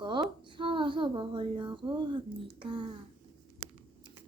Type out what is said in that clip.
거 사와서 먹으려고 합니다.